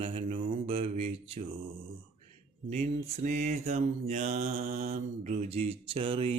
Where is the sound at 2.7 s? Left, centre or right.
Right.